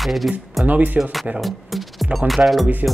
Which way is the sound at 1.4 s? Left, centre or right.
Centre.